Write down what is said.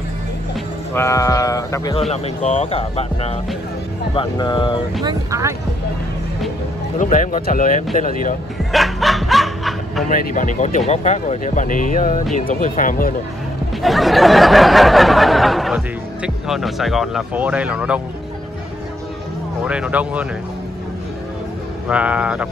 Và đặc biệt hơn là mình có cả bạn Minh ai? Lúc đấy em có trả lời em tên là gì đâu. Hôm nay thì bạn ấy có kiểu góc khác rồi, thế bạn ấy nhìn giống người phàm hơn rồi. Và thì thích hơn ở Sài Gòn là phố ở đây là nó đông. Phố ở đây nó đông hơn này. Và đặc